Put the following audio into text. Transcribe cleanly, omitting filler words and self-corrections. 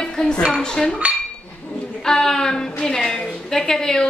Consumption. You know, they get ill.